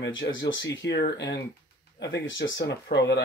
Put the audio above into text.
As you'll see here, and I think it's just CinePro that